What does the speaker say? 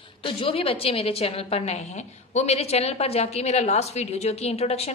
तो जो भी बच्चे मेरे चैनल पर नए हैं वो मेरे चैनल पर जाके मेरा लास्ट वीडियो जो कि इंट्रोडक्शन